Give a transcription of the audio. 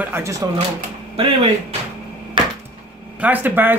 I just don't know. But anyway, plastic bags.